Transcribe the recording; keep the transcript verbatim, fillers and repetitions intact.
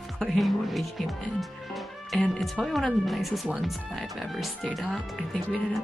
playing when we came in. And it's probably one of the nicest ones I've ever stayed at. I think we ended up